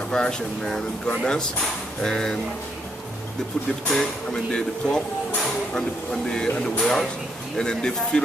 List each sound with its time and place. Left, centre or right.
0.1 s speech: centre
3.9 s speech: centre
6.3 s speech: centre